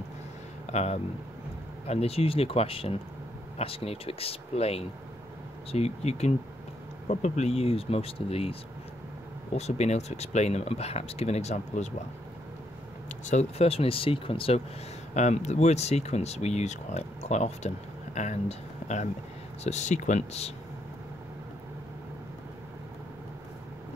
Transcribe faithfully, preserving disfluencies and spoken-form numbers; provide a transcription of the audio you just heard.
Um, and there's usually a question asking you to explain. So you, you can probably use most of these, also being able to explain them and perhaps give an example as well. So the first one is sequence. So um, the word sequence we use quite quite often, and um, so sequence.